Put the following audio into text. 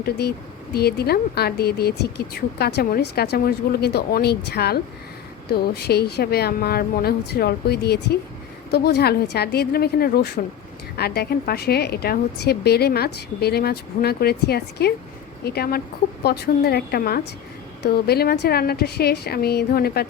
দিয়ে দিলাম। আর দিয়ে দিয়েছি কিছু কাঁচামরিচ। কাঁচামরিচগুলো কিন্তু অনেক ঝাল, তো সেই হিসাবে আমার মনে হচ্ছে অল্পই দিয়েছি, তবুও ঝাল হয়েছে। আর দিয়ে দিলাম এখানে রসুন। আর দেখেন পাশে এটা হচ্ছে বেলে মাছ। বেলে মাছ ভুনা করেছি আজকে। এটা আমার খুব পছন্দের একটা মাছ। তো বেলে মাছের রান্নাটা শেষ। আমি ধনেপাতা।